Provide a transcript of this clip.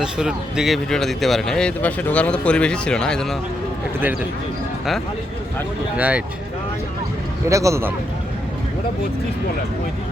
শুরুর দিকে ভিডিওটা দিতে পারে না, এই পাশে ঢোকার মতো পরিবেশই ছিল না, এই জন্য একটু দেরিতে। হ্যাঁ, রাইট। এটা কত দাম? ওটা 32 বলে।